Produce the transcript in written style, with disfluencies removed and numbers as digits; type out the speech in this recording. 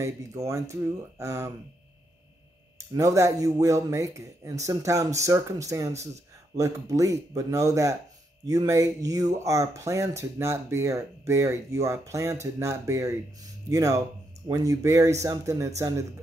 May be going through. Know that you will make it. And sometimes circumstances look bleak, but know that you are planted, not buried. You are planted, not buried. You know, when you bury something that's